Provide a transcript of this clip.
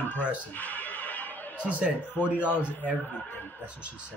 Person. She said $40 everything. That's what she said.